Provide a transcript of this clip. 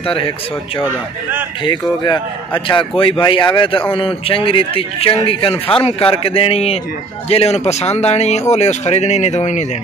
114, ठीक हो गया। अच्छा, कोई भाई आवे तो उन्होंने चंगी रीति चंगी कन्फर्म करके देनी है, जेले उन्हें पसंद आनी है ओले उस खरीदनी, नहीं तो वही नहीं देनी।